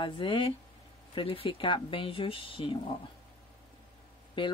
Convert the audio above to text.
Fazer pra ele ficar bem justinho, ó. Pelo